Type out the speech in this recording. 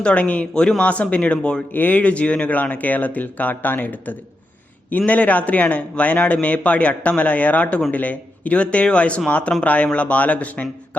തുടങ്ങി ഒരു മാസം പിന്നിടുമ്പോൾ 7 ജീവനുകളാണ് കേരളത്തിൽ കാട്ടാന എടുത്തത്. ഇന്നലെ രാത്രിയാണ് വയനാട് മേപ്പാടി അട്ടമല ഏറാട്ടുകുണ്ടിലെ 27 വയസ്സ് മാത്രം പ്രായമുള്ള ബാലകൃഷ്ണൻ.